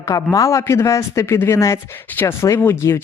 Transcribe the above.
Яка б мала підвести під вінець щасливу дівчину.